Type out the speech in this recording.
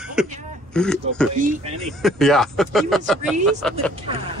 Oh, yeah. Yeah. He was raised with cats.